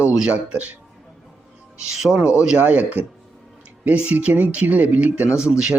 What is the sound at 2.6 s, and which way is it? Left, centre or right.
Speech, right.